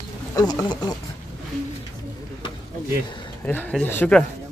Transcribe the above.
Alamak, alamak, alamak. Okey. Ya, Haji, syukran.